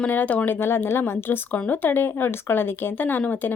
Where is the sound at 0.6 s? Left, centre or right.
Left.